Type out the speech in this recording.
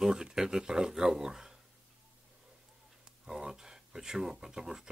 Продолжить этот разговор. Вот. Почему? Потому что